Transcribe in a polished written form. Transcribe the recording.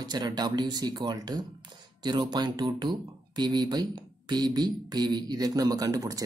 W is equal to 0.22 PV by PB PV. இதற்கு நம்ம கண்டுபிடிச்சது.